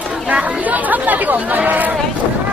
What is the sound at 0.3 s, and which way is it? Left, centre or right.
Speech, right.